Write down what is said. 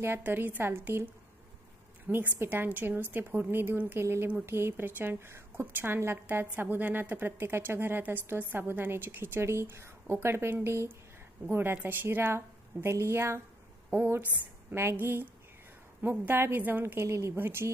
तरी चालतील. मिक्स पिठांचे नुसते फोडणी देऊन केलेले मुठियेही प्रचंड खूप छान लागतात. साबुदाणा तर प्रत्येकाच्या घरात असतोच. साबुदाण्याची खिचडी, उकडपेंडी, गोडाचा शिरा, दलिया, ओट्स, मॅगी, मूगडाळ भिजवून केलेली भजी.